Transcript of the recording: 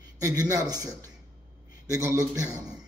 And you're not accepted. They're going to look down on you.